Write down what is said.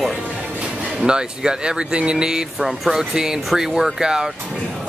Nice, you got everything you need from protein, pre-workout.